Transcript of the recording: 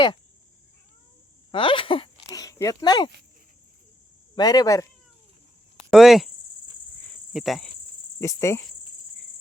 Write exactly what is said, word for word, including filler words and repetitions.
हा, येत नाही. बाहेर ये, बाहेर. होय, येत आहे, दिसते.